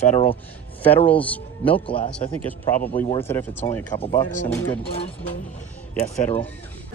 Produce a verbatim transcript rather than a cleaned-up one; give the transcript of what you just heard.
Federal. Federal's milk glass, I think it's probably worth it if it's only a couple bucks. I mean, good. Yeah, Federal.